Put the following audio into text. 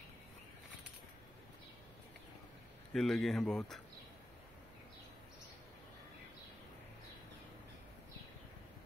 ये लगे हैं बहुत।